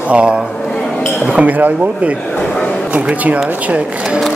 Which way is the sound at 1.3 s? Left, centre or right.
Right.